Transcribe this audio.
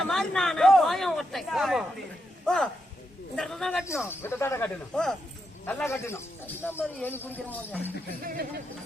மாதிரி நான் போயம் ஒட்டை. ஓ, இந்த இடத்துல தான் கட்டணும். விட்டத்தானே கட்டணும். ஓ. நல்லா கட்டணும். இந்த மாதிரி ஏழு குடிக்கிற மாதிரி.